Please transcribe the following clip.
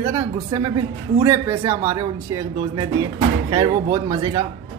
ना गुस्से में फिर पूरे पैसे हमारे उन शेख दोस्त ने दिए। खैर वो बहुत मज़े का।